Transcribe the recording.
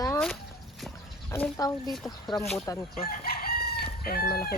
Anong tawag dito? Rambutan ko. Ayan, malaki.